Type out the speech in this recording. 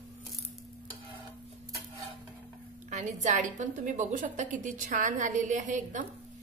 आणि जाळी पण तुम्ही बघू शकता किती छान आलेली आहे एकदम.